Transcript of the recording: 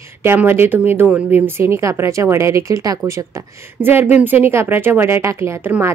त्यामध्ये तुम्ही 2 भीमसेनी कापराच्या वड्या देखील टाकू शकता. जर भीमसेनी कापराच्या वड्या टाकल्या तर